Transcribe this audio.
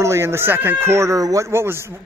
Early in the second quarter, what was